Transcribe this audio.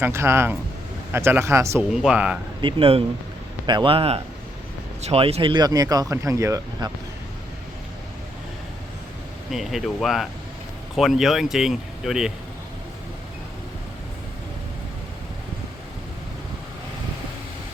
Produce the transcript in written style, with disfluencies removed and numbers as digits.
ข้างๆ อาจจะราคาสูงกว่านิดนึง แต่ว่า choice ให้เลือกเนี่ยก็ค่อนข้างเยอะนะครับ นี่ให้ดูว่า คนเยอะจริงๆ ดูดิ